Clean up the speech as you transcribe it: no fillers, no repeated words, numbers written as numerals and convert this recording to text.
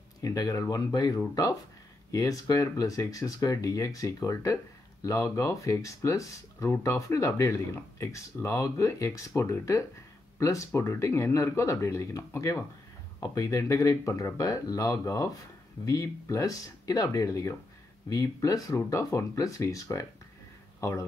Integral 1 by root of a square plus x square dx equal to log of x plus root of, இதை அப்படியே எழுதிக்கணும். X log x போட்டுக்கிட்டு plus போட்டுக்கிட்டு இங்கே என்ன இருக்கோ அதை அப்படியே எழுதிக்கணும். ஓகேவா? அப்போ இதை இன்டகிரேட் பண்ணுறப்ப log of v plus இதை அப்படியே எழுதிக்கிறோம், v plus root of 1 plus v square. அவ்வளோதான்.